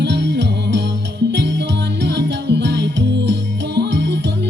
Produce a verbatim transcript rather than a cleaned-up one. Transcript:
ลำหล่อแต่งก่อนนอเจ้าไหว้ปู่ขอกุศล